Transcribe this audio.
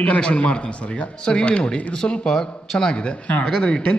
Connection ಮಾಡ್ತೀನಿ sir ಈಗ. Sir, ಇಲ್ಲಿ ನೋಡಿ, ಇದು ಸ್ವಲ್ಪ ಚೆನ್ನಾಗಿದೆ, ಯಾಕಂದ್ರೆ ಈ 10.